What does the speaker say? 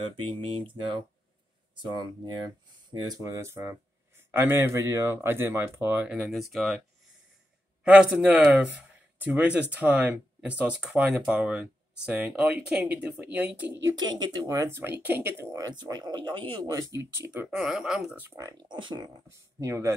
Being memed now. So, yeah, it is what it is, fam. I made a video, I did my part, and then this guy has the nerve to waste his time and starts crying about it, saying, "Oh, you can't get the, you know, you can't get the words right, you can't get the words right. Oh, you worst YouTuber. Oh, I'm just crying." You know, that.